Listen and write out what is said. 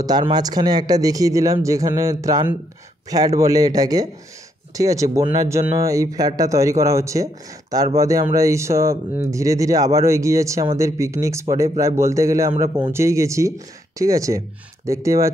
তার মাঝখানে একটা দেখিয়ে দিলাম যেখানে ত্রাণ ফ্ল্যাট বলে এটাকে, ঠিক আছে। বন্যার জন্য এই ফ্ল্যাটটা তৈরি করা হচ্ছে। তার বাদে আমরা এইসব ধীরে ধীরে আবারও এগিয়ে যাচ্ছি আমাদের পিকনিক স্পটে। প্রায় বলতে গেলে আমরা পৌঁছেই গেছি, ঠিক আছে। দেখতেই পাচ্ছ।